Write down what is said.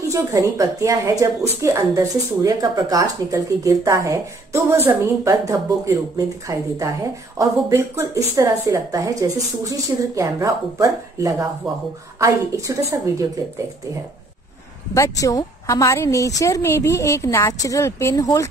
की जो घनी पत्तियां हैं, जब उसके अंदर से सूर्य का प्रकाश निकल के गिरता है तो वह जमीन पर धब्बों के रूप में दिखाई देता है और वो बिल्कुल इस तरह से लगता है जैसे सूची छिद्र कैमरा ऊपर लगा हुआ हो। आइए एक छोटा सा वीडियो क्लिप देखते हैं। बच्चों, हमारे नेचर में भी एक natural pin hole.